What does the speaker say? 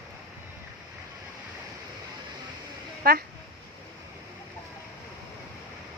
ไป